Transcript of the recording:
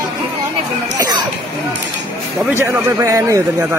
Tapi cek ono PPN ya ternyata.